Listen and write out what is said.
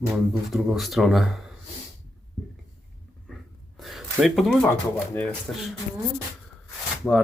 Bo on był w drugą stronę. No i podumywanko ładnie jest też.